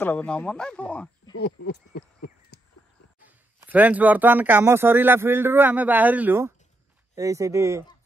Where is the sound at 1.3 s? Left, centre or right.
Left.